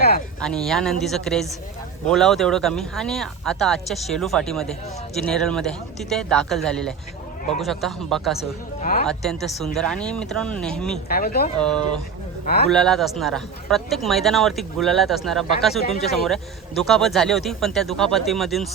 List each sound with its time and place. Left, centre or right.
0.4 s speech: centre
8.8 s speech: left
9.0 s speech: centre
10.9 s speech: left
11.6 s speech: centre